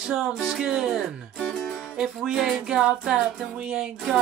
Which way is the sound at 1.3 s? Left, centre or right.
Centre.